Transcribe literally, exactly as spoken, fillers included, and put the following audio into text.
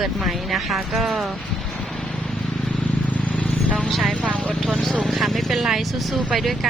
ดใหม่นะคะก็ ต้องใช้ความอดทนสูงค่ะ ไม่เป็นไรสู้ๆไปด้วยกัน